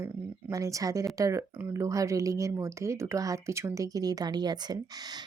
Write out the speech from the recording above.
মানে ছাদের একটা লোহার রেলিং এর মধ্যে দুটো হাত পিছন দিকে দিয়ে দাঁড়িয়ে আছেন।